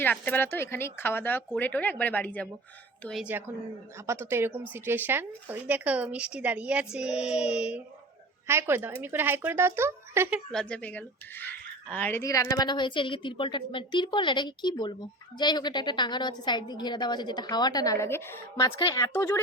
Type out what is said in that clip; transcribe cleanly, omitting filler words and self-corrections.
রাত্রেবেলা তো এখানেই খাওয়া দাওয়া করে টোরে একবারে বাড়ি যাব। তো এই যে এখন আপাতত এরকম সিচুয়েশান। ওই দেখো মিষ্টি দাঁড়িয়ে আছে, হাই করে দাও, এমনি করে হাই করে দাও তো, লজ্জা পেয়ে গেল। আর এদিকে রান্না বান্না হয়েছে, এদিকে তিরপলটা, মানে তিরপল না, এটাকে কি বলবো, যাই হোক এটা একটা টাঙানো আছে, সাইড দিয়ে ঘেরা দেওয়া আছে যাতে হাওয়াটা না লাগে। মাঝখানে এত জোরে।